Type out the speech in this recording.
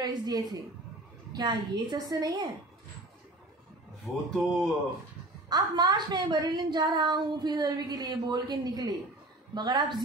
दिए थे, क्या ये सस्ते नहीं है? वो तो आप मार्च में बर्लिन जा रहा हूँ फिजियोथेरेपी के लिए बोल के निकले, मगर आप।